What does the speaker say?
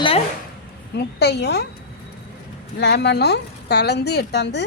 முட்டையும் லெமனும் கலந்து எடுத்தாந்து.